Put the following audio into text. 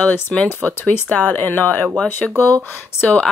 It's meant for twist out and not a wash and go. So.